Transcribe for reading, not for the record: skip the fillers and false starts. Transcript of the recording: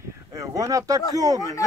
Εγώ ατά καίουμαι,